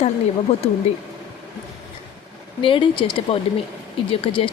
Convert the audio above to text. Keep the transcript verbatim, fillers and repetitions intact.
ఇవ్వబోతుంది. నేడే జ్యేష్ఠ పౌర్ణమి. ఇది యొక్క జ్యేష్ఠ.